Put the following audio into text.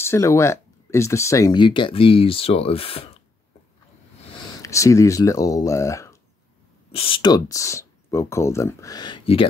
Silhouette is the same. You get these sort of, see these little studs, we'll call them. You get